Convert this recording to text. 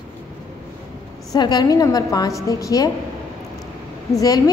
सरगर्मी नंबर 5 देखिए। ज़ैल में।